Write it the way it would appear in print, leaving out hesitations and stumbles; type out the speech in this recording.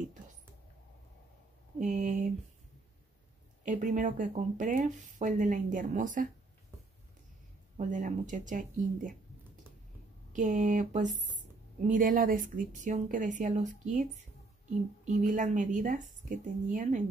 El primero que compré fue el de la India Hermosa, o el de la muchacha india, que pues miré la descripción que decía los kits y vi las medidas que tenían.